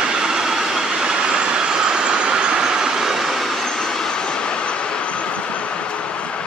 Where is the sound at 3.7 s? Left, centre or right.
Centre.